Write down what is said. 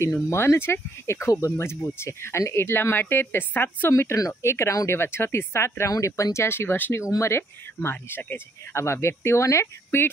મન છે એ ખૂબ મજબૂત છે અને એટલા માટે તે 700 મીટરનો એક રાઉન્ડ એવા 6થી 7 રાઉન્ડ એ 85 વર્ષની ઉંમરે મારી શકે છે. આવા વ્યક્તિઓને પીઠ.